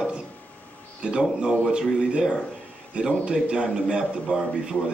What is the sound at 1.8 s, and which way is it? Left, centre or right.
A man's voice, centre.